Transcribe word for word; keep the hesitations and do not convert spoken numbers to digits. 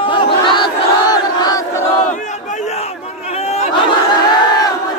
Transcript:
बर्खास्त करो, बर्खास्त करो। भैया अमर रहे, अमर रहे।